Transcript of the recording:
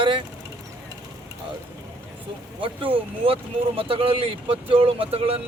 ಒಟ್ಟು 33 ಮತಗಳಲ್ಲಿ 27 ಮತಗಳನ್ನು.